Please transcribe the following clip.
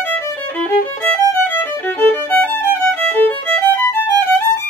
(no speech)